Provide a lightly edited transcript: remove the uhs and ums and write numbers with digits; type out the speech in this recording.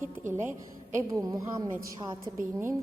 ile Ebu Muhammed Şâtıbî'nin.